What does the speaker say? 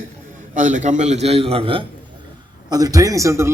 அதில் கம்பெனியில் சேர்ந்தாங்க. அது ட்ரைனிங் சென்டரில்.